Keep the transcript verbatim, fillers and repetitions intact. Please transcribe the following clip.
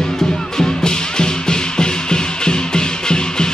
(no speech)